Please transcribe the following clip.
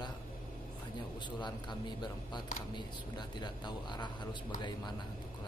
Hanya usulan kami berempat, kami sudah tidak tahu arah harus bagaimana untuk.